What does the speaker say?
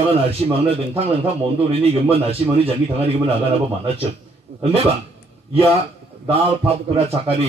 Na·simangna dingtang dingtang mondolini gimin, na·simangni janggi tangani gimin aganaba man·achim. Indiba, ia da·al pap knachakani.